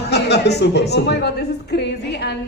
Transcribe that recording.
Super. Oh my God, this is crazy. And